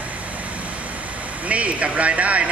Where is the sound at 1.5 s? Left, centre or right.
Right.